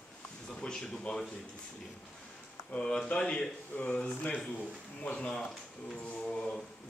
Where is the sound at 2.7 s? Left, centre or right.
Left.